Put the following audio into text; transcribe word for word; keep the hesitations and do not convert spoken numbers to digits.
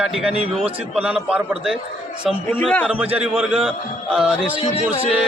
या ठिकाणी व्यवस्थितपणानं पार पडते. संपूर्ण कर्मचारी वर्ग, रेस्क्यू फोर्सचे.